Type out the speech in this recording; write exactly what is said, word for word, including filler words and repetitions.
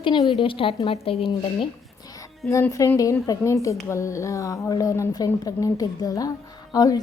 ಇವತ್ತಿನ video start ಮಾಡ್ತಾಯಿದ್ದೀನಿ ಬನ್ನಿ. ನನ್ನ ಫ್ರೆಂಡ್ ಏನು ಪ್ರೆಗ್ನೆಂಟ್ ಇದ್ವಲ್ಲ, ಅವಳು ನನ್ನ ಫ್ರೆಂಡ್ ಪ್ರೆಗ್ನೆಂಟ್ ಇದ್ಲಲ್ಲ, ಅವಳು.